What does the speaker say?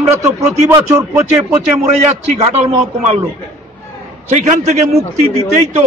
আমরা তো প্রতি বছর পচে পচে মরে যাচ্ছি ঘাটাল মহকুমার লোক, সেইখান থেকে মুক্তি দিতেই তো।